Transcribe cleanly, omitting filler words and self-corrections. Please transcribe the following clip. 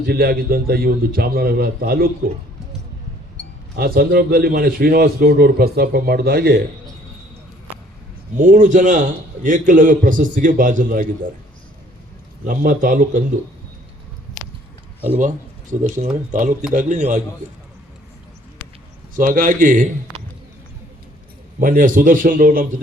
ಜಿಲ್ಲೆ ಆಗಿದ್ದಂಥ ಈ ಒಂದು ಚಾಮರಾಜನಗರ ತಾಲೂಕು, ಆ ಸಂದರ್ಭದಲ್ಲಿ ಮಾನ್ಯ ಶ್ರೀನಿವಾಸ ಗೌಡರವರು ಪ್ರಸ್ತಾಪ ಮಾಡಿದ ಹಾಗೆ ಮೂರು ಜನ ಏಕಲವ್ಯ ಪ್ರಶಸ್ತಿಗೆ ಭಾಜನರಾಗಿದ್ದಾರೆ ನಮ್ಮ ತಾಲೂಕಂದು, ಅಲ್ವಾ ಸುದರ್ಶನ್ ಅವರೇ? ತಾಲೂಕಿದ್ದಾಗಲೇ ನೀವು ಆಗಿದ್ದು. ಸೊ ಹಾಗಾಗಿ ಮಾನ್ಯ ಸುದರ್ಶನ್ ರವರು ನಮ್ಮ ಜೊತೆ.